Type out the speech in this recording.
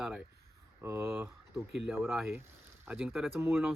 आहे तो किल्ल्यावर आहे. अजिंक्यताऱ्याचं मूळ नाव.